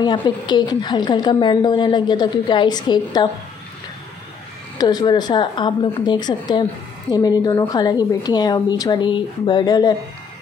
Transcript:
यहाँ पे केक हल्का हल्का मेल्ट होने लग गया था क्योंकि आइस केक था, तो इस वजह से आप लोग देख सकते हैं। ये मेरी दोनों खाला की बेटियाँ हैं और बीच वाली ब्राइडल है।